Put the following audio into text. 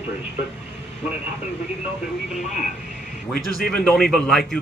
But when it happened, we didn't know if it would even last. We just even don't even like you.